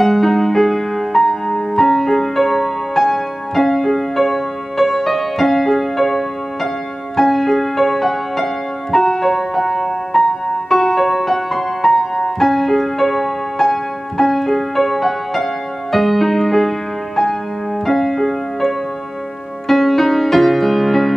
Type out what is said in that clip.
(no speech)